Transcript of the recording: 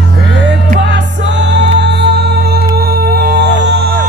E passo!